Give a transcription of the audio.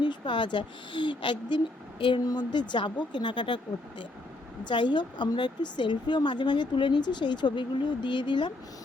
পাওয়া যায়। একদিন এর মধ্যে যাব কেনাকাটা করতে। যাই হোক, আমরা একটু সেলফিও মাঝে মাঝে তুলে নিয়েছি, সেই ছবিগুলিও দিয়ে দিলাম।